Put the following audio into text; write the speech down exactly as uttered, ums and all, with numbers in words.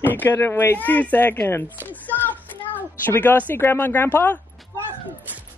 He couldn't wait two seconds. It's soft snow. Should we go see Grandma and Grandpa? Frosty.